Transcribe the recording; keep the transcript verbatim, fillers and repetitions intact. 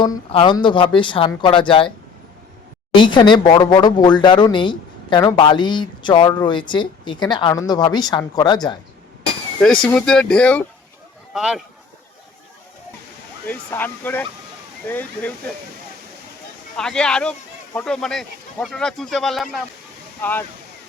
আনন্দভাবে স্নান করা যায়। এইখানে বড় বড় বোল্ডারও নেই, কেন বালি চর রয়েছে, এখানে আনন্দভাবেই স্নান করা যায়। এই সমুদ্রের ঢেউ আর এই স্নান করে এই ঢেউতে আগে আরো ফটো মানে ফটোটা তুলতে পারলাম না আর।